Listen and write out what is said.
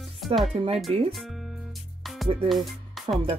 Starting my base with the crumb that